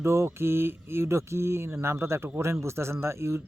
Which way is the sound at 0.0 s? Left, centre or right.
Right.